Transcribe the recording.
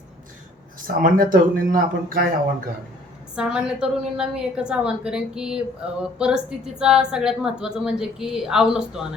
सामान्य तरुणींना आपण काय आव्हान कराल? सामान्य तरुणींना मी एकच आवाहन करेन की परिस्थितीचा सगळ्यात महत्त्वाचं म्हणजे की आव नसतो.